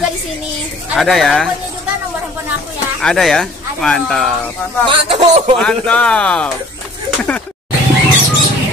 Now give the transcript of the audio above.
Di sini. Ada ya? Handphonenya juga, nomor handphone aku ya. Ada ya? Ada. Mantap. Mantap. Mantap.